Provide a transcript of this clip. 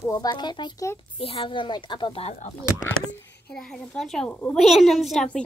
Wool bucket. Bucket. We have them like up above. Up Yeah. And it has a bunch of random stuff we